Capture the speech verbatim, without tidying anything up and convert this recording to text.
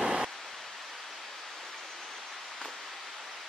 (no speech)